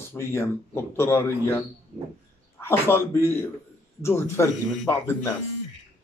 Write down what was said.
رسميا واضطراريا حصل بجهد فردي من بعض الناس.